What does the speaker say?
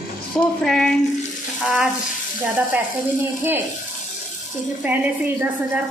So friends, आज ज़्यादा पैसे भी नहीं थे क्योंकि पहले से ही 10,000।